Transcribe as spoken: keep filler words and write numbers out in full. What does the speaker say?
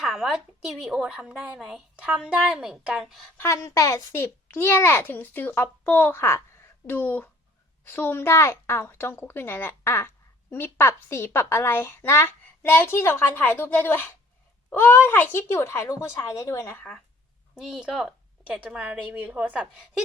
ถามว่า D V O ทำได้ไหม ทำได้เหมือนกันพันแปดสิบเนี่ยแหละถึงซื้อ Oppo ค่ะ ดู ซูมได้อ้าวจองกุ๊กอยู่ไหนแหละ อ่ะ มีปรับสีปรับอะไรนะ แล้วที่สำคัญถ่ายรูปได้ด้วย โอ้ยถ่ายคลิปอยู่ถ่ายรูปผู้ชายได้ด้วยนะคะ นี่ก็อยากจะมารีวิวโทรศัพท์ที่